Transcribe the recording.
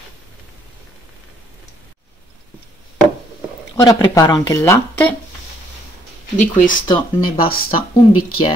Ora preparo anche il latte. Di questo ne basta un bicchiere.